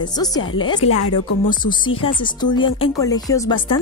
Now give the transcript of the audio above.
Sociales. Claro, como sus hijas estudian en colegios bastante